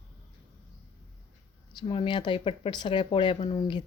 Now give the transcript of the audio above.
त्याच्यामुळे मी आता पटपट सगळ्या पोळ्या बनवून घेते.